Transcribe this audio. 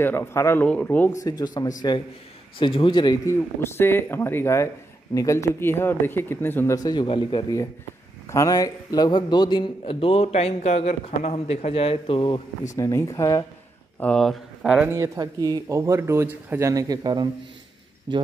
और अफारा रोग से जो समस्या से जूझ रही थी उससे हमारी गाय निकल चुकी है और देखिए कितने सुंदर से जुगाली कर रही है। खाना लगभग 2 टाइम का अगर खाना हम देखा जाए तो इसने नहीं खाया, और कारण ये था कि ओवरडोज खा जाने के कारण जो।